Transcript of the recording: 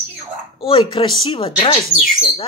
Ой, красиво, дразнишься, да?